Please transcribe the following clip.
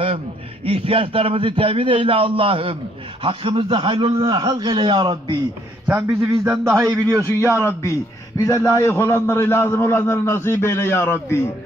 İhtiyaçlarımızı temin eyle Allah'ım. Hakkımızda hayırlı olanları halk eyle ya Rabbi. Sen bizi bizden daha iyi biliyorsun ya Rabbi. Bize layık olanları, lazım olanları nasip eyle ya Rabbi.